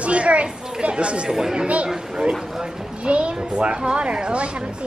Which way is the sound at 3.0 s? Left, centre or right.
Right.